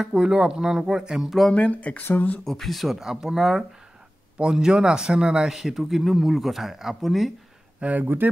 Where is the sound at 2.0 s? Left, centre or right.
Left.